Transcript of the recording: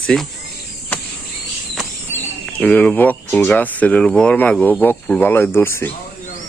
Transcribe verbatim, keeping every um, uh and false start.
এটা হলো বক ফুল গাছ, এটা হলো বরমা গো, বক ফুল ভালোই ধরছে।